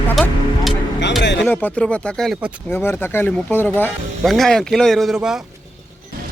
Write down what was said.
Kilo 10 ரூபாய். தக்காளி 10. இங்கே பாரு, தக்காளி 30 ரூபாய். வெங்காயம் கிலோ 20 ரூபாய்.